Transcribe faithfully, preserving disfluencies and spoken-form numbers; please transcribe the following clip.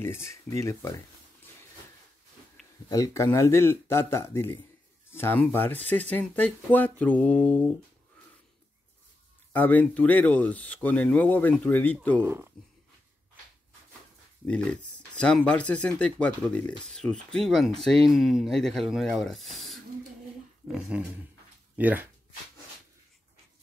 Diles, diles, padre. Al canal del Tata, dile. Sambar sesenta y cuatro. Aventureros, con el nuevo aventurerito. Diles, Sambar sesenta y cuatro, diles. Suscríbanse. Ahí déjalo, no abras. Uh-huh. Mira.